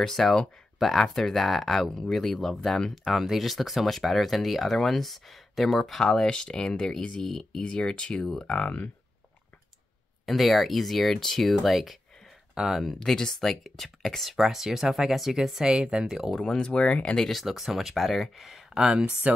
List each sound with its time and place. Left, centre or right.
0.0 s speech: centre
6.2 s speech: left
7.2 s speech: centre
7.6 s speech: left
10.2 s speech: centre
12.8 s speech: centre
14.3 s speech: centre
16.3 s speech: centre
16.7 s speech: left
17.0 s speech: centre
17.3 s speech: centre
18.9 s speech: centre